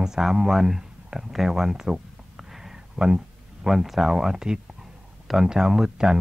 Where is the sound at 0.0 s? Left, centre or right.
Centre.